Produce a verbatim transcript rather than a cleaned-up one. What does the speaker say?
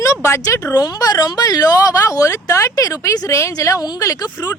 இன்னும் பட்ஜெட் ரொம்ப ரொம்ப லோவா ஒரு தேர்ட்டி ருபீஸ் ரேஞ்சில் உங்களுக்கு ஃப்ரூட்.